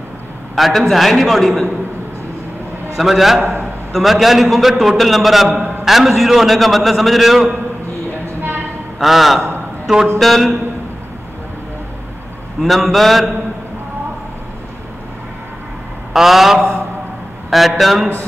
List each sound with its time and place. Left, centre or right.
0.6 s a man's voice: centre
3.0 s a man's voice: centre
8.4 s a sound: right
9.0 s a man's voice: centre
12.6 s a man's voice: centre
16.1 s a man's voice: centre